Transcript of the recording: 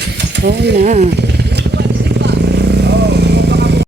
Oo na.